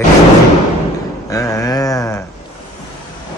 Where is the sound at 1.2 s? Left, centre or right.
Centre.